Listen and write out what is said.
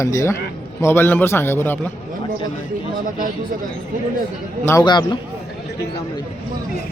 आहे का? Mobile number सांगा बरं आपला. नाव काय आपलं?